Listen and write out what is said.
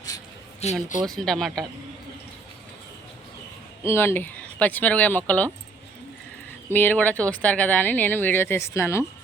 ఇంకోండి కోసిన టమాటాలు, ఇంకోండి పచ్చిమిరపకాయ మొక్కలు. మీరు కూడా చూస్తారు కదా అని నేను వీడియో తీస్తున్నాను.